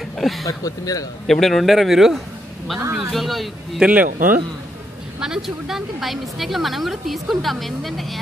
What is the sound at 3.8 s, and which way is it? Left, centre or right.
Speech, right.